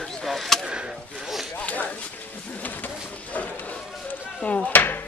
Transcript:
Yeah.